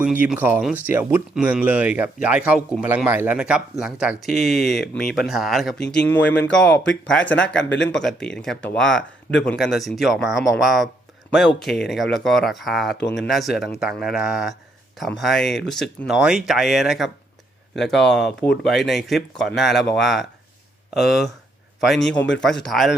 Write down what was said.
บึงยิมของเสี่ยวุฒิเมืองเลยครับย้ายเข้ากลุ่มพลังใหม่แล้วนะครับหลังจากที่มีปัญหานะครับจริงๆ มวยมันก็พลิกแพ้ชนะกันเป็นเรื่องปกตินะครับแต่ว่าด้วยผลการตัดสินที่ออกมาเขามองว่าไม่โอเคนะครับแล้วก็ราคาตัวเงินหน้าเสือต่างๆ นานาทำให้รู้สึกน้อยใจนะครับ แล้วก็พูดไว้ในคลิปก่อนหน้าแล้วบอกว่า เออ ไฟต์นี้คงเป็นไฟต์สุดท้ายแล้ว